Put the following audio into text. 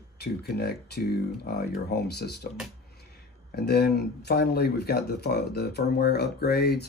to connect to your home system. And then finally, we've got the firmware upgrades.